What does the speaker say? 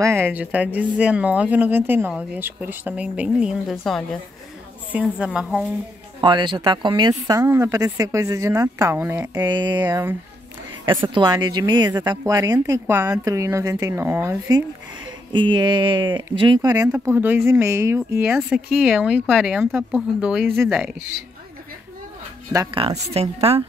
Ed, tá R$19,99. As cores também bem lindas, olha. Cinza, marrom. Olha, já tá começando a aparecer coisa de Natal, né? Essa toalha de mesa tá R$ 44,99. E é de 1,40 por 2,5. E essa aqui é 1,40 por 2,10. Da Casten, tá?